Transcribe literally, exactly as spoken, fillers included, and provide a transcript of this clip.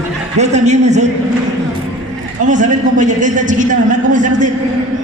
Yo también me soy. Vamos a ver, compa, acá está chiquita mamá, ¿cómo está usted?